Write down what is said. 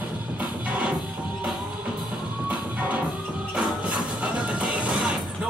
Another day in the life. No.